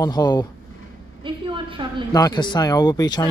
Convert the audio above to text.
Hall. If you are travelling Like I say, I will be changing.